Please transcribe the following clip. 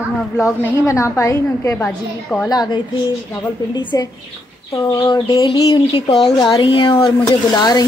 Vlog नहीं बना पाई क्योंकि बाजी की कॉल आ गई थी रावलपिंडी से, तो डेली उनकी कॉल्स आ रही हैं और मुझे बुला रही।